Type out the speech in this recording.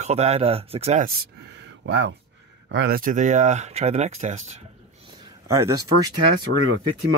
Call that a success. Wow. All right, let's do the try the next test. All right, this first test, we're gonna go 15